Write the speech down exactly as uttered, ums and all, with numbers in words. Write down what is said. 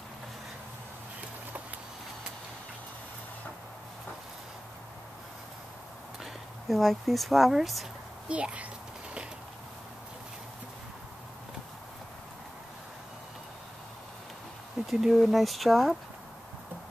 You like these flowers? Yeah. Did you do a nice job?